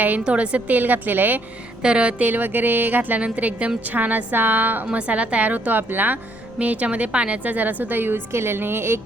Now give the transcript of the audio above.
आहे आणि थोडंसं तेल घातलेलं आहे. तर तेल वगैरे घातल्यानंतर एकदम छान असा मसाला तयार होतो आपला. मी ह्याच्यामध्ये पाण्याचा जरासुद्धा यूज केलेला नाही. एक.